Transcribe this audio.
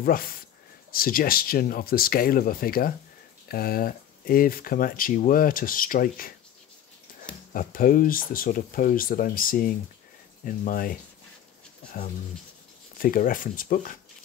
Rough suggestion of the scale of a figure. If Komachi were to strike a pose, the sort of pose that I'm seeing in my figure reference book,